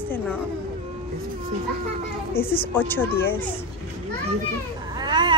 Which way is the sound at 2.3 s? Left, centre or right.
Centre.